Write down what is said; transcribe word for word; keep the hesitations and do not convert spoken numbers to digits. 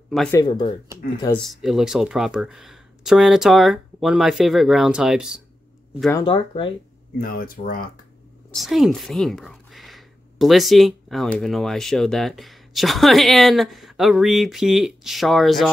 My favorite bird, mm. because it looks all proper. Tyranitar, one of my favorite ground types. Ground Dark, right? No, it's rock. Same thing, bro. Blissey, I don't even know why I showed that. And a repeat Charizard.